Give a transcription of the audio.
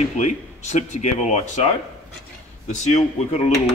Simply slip together like so. The seal, we've got a little